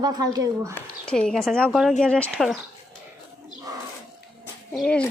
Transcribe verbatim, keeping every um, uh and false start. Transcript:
আবার কালকে হইব। ঠিক আছে, যাও ঘরে গিয়ে রেস্ট করো। ইস।